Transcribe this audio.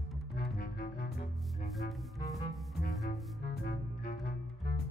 (no speech)